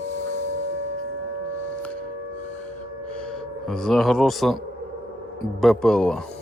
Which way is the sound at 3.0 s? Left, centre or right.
Centre.